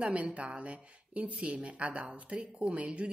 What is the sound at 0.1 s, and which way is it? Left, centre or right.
Speech, right.